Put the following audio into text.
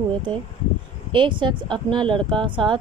हुए थे। एक शख्स अपना लड़का साथ।